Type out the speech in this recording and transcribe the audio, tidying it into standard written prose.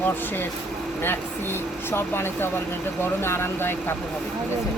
Corset, maxi সব বানাতে পারবেন। এটা গরমে আরামদায়ক কাপড় হবে, ঠিক আছে?